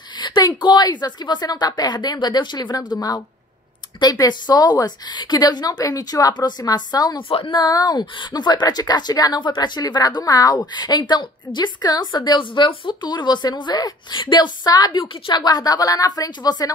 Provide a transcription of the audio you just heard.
Tem coisas que você não está perdendo, é Deus te livrando do mal. Tem pessoas que Deus não permitiu a aproximação, não foi para te castigar, não, foi para te livrar do mal. Então, descansa, Deus vê o futuro, você não vê. Deus sabe o que te aguardava lá na frente, você não